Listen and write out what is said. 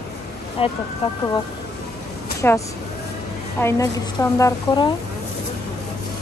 Этот, как его? Сейчас. Айна гирифтан дар кора.